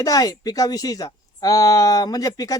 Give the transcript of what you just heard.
आहे पिकाविषयीचा, म्हणजे पिका.